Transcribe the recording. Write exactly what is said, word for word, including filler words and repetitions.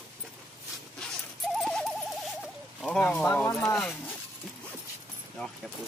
Oh, Number one mal. Oh, ya.